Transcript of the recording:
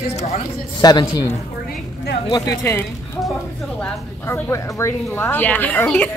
17. 1 through 10. Are we rating the lab? Yeah.